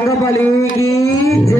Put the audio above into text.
बली की।